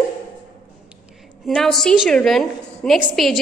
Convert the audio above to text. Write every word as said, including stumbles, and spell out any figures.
Now see children, next page.